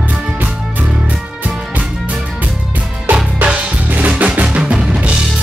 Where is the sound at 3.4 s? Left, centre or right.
Right.